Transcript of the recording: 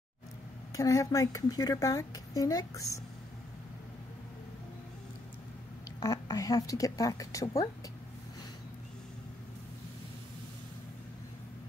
Can I have my computer back, Phoenix? I have to get back to work.